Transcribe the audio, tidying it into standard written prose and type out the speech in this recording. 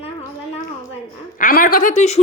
না, হবে না, হবে না। আমার কথা তুই।